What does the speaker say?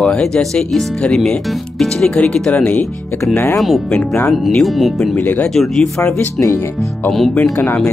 है। जैसे इस घड़ी में पिछले घड़ी की तरह नहीं, एक नया movement, brand new movement मिलेगा जो रिफर्बिश्ड नहीं है और मूवमेंट का नाम है।